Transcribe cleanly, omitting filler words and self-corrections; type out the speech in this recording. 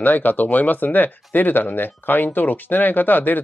ないかと思いますんで、デルタのね、会員登録してない方はデル